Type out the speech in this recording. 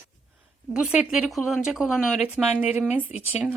Bu setleri kullanacak olan öğretmenlerimiz için